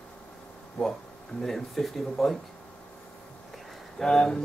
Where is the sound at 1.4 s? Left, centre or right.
Centre.